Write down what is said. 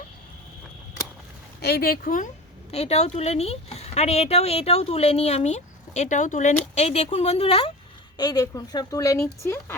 এই দেখুন, এটাও তুলে নিই, আর এটাও তুলে নিই আমি, এটাও তুলে নিই। এই দেখুন বন্ধুরা, এই দেখুন সব তুলে নিচ্ছি।